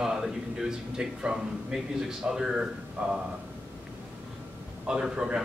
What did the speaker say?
That you can do is you can take from MakeMusic's other program.